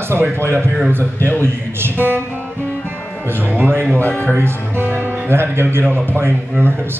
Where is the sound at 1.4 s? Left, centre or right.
Right.